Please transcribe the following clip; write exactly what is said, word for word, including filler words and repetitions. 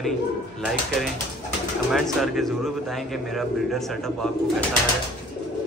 Like करें, comments करके ज़रूर बताएं कि मेरा ब्रीडर सेटअप आपको कैसा लगा।